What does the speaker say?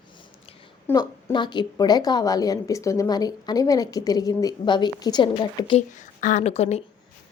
No, నాకు ఇప్పుడే కావాలి అనిపిస్తుంది మరి అని వెనక్కి తిరిగింది భవి కిచెన్ గట్టుకి ఆనుకొని.